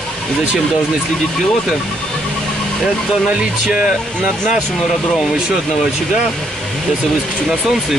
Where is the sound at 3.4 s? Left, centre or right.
Right.